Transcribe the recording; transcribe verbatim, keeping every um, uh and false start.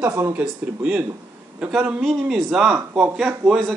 Está falando que é distribuído, eu quero minimizar qualquer coisa.